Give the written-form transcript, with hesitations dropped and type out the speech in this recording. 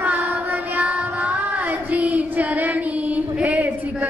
धावण्यावाजी चरणी. हेची.